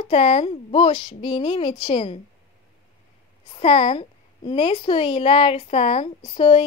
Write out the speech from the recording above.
Zaten boş benim için. Sen ne söylersen söyle.